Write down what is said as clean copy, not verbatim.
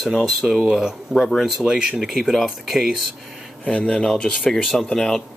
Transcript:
And also rubber insulation to keep it off the case, and then I'll just figure something out.